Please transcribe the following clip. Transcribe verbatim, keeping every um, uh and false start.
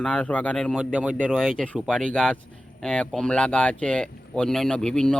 আনারস বাগানের মধ্যে মধ্যে রয়েছে সুপারি গাছ, কমলা গাছ, অন্যান্য বিভিন্ন।